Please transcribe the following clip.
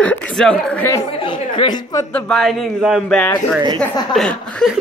So Chris put the bindings on backwards.